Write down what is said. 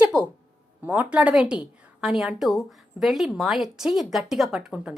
చెప్పు, మాట్లాడవేంటి అని అంటూ వెళ్ళి మాయ చెయ్యి గట్టిగా పట్టుకుంటుంది.